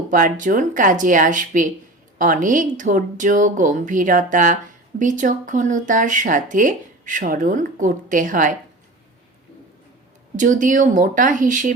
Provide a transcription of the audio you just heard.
উপার্জন কাজে আসবে। অনেক ধৈর্য, গম্ভীরতা, বিচক্ষণতার সাথে স্মরণ করতে হয়। যদিও মোটা হিসেবে।